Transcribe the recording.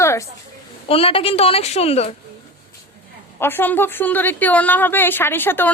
ওড়নাটা কিন্তু অনেক সুন্দর, অসম্ভব সুন্দর একটি ওড়না হবে। এই শাড়ির সাথে।